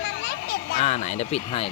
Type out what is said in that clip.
มันไม่ปิด ไหนเดี๋ยวปิดให้